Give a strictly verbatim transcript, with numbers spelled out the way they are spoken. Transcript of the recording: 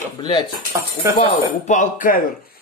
Блять, упал, упал кавер.